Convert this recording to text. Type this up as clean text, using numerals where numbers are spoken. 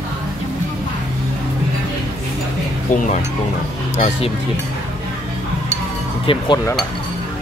ปรุงหน่อยปรุงหน่อยเอาชิมชิม มันเข้มข้นแล้วล่ะ